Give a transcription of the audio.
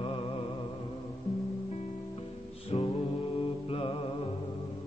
Sopla.